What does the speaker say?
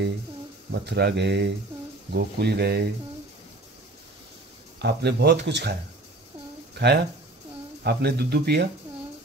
मथुरा गए, गोकुल गए, आपने बहुत कुछ खाया। खाया? आपने दूध पिया?